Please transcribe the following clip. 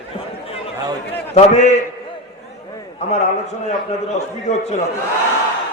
তবে আমার আলোচনায় আপনাদের অসুবিধা হচ্ছে না?